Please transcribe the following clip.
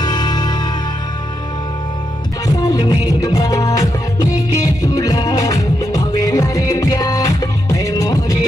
साल में एक बार लेके तुला आवेला रे प्यार।